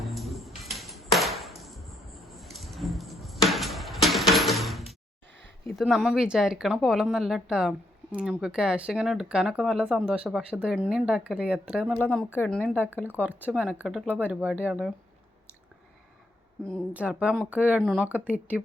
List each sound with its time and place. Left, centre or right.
0.0 s a sound: centre
5.6 s speech: centre
16.6 s speech: centre